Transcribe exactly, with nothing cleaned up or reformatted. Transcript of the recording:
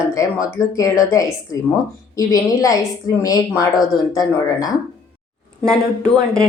ಅಂದರೆ ಮೊದಲು ಕೇಳೋದೇ ಐಸ್ ಕ್ರೀಮು. ಈ vanilla ice cream ಹೇಗೆ ಮಾಡೋದು ಅಂತ ನೋಡೋಣ. ನಾನು ಟೂ ಹಂಡ್ರೆಡ್.